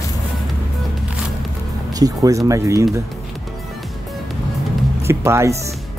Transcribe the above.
Que coisa mais linda. Que paz.